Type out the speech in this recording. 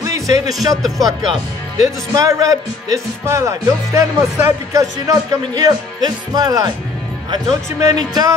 Please, haters, shut the fuck up. This is my rap, this is my life. Don't stand on my side because you're not coming here. This is my life. I told you many times.